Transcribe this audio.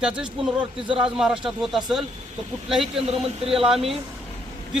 त्याचीच पुनरावृत्ती जर आज महाराष्ट्रात होत असेल तर कुठल्याही केंद्रमंत्रीला आम्ही.